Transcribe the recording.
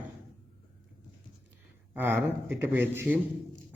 আর এটা পেয়েছি।